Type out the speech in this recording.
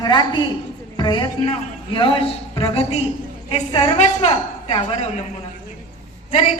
घरातील प्रयत्न, यश, प्रगती हे सर्वस्व त्यावर अवलंबून असते. जर.